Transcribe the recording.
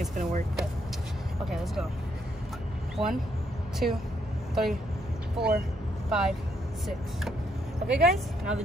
It's gonna work, but okay, let's go. 1, 2, 3, 4, 5, 6. Okay, guys, now the